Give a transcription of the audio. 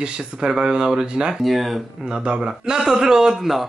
Będziesz się super bawił na urodzinach? Nie. No dobra. No to trudno.